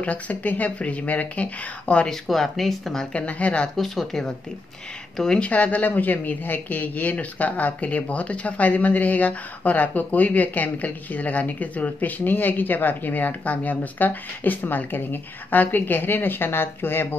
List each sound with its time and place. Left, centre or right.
0.0 s speech: left
2.0 s speech: centre
3.2 s speech: left
3.7 s speech: centre
5.4 s a woman's voice: left